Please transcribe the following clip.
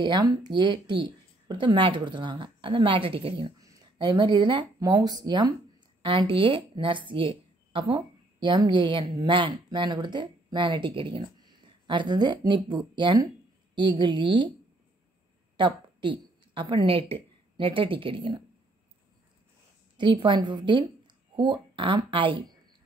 MAT கொடுத்து mat கொடுத்துருக்காங்க. அந்த மேட்டை டிக் அடிக்கணும். அதே மாதிரி இதில் mouse M, ant A, nurse A. அப்போது MAN man, மேனை கொடுத்து மேனை டிக் அடிக்கணும். அடுத்தது nip N, eagle E, tub T. அப்போ நெட்டு, நெட்டை டிக் அடிக்கணும். 3.15 Who am I?